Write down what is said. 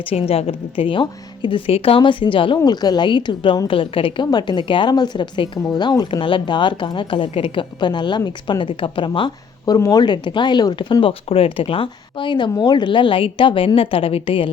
Change ஆகிறது தெரியும். இது சேர்க்காம செஞ்சாலும் உங்களுக்கு light brown colour கிடைக்கும். பட் இந்த கேரமல் சிரப் சேர்க்கும் போது தான் உங்களுக்கு நல்லா டார்க்கான கலர் கிடைக்கும். இப்போ நல்லா மிக்ஸ் பண்ணதுக்கப்புறமா ஒரு மோல்டு எடுத்துக்கலாம், இல்லை ஒரு டிஃபன் பாக்ஸ் கூட எடுத்துக்கலாம். இப்போ இந்த மோல்டில் லைட்டாக வெண்ணெய் தடவிட்டு.